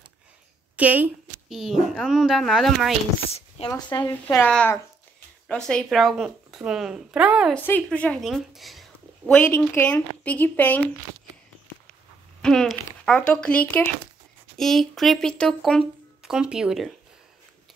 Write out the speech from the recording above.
Key, e ela não dá nada, mas ela serve pra você ir pra você ir pro jardim. Watering Can, Pig Pen, Autoclicker e Crypto Computer.